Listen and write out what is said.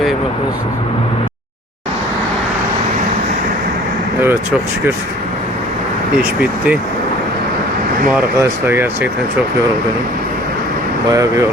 Arkadaşlar. Evet, çok şükür iş bitti. Ama arkadaşlar gerçekten çok yorgunum. Bayağı bir